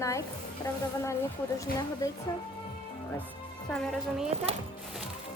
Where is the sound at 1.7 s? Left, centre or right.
Left.